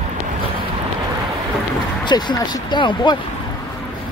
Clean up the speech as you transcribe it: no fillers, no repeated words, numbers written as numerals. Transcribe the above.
Chasing that shit down, boy.